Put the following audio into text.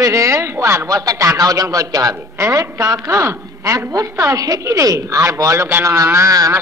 রে? ও এক বস্তা টাকা ওজন করতে হবে। হ্যাঁ, টাকা এক বস্তা? সে কি রে? আর বলো কেন মামা, আমার।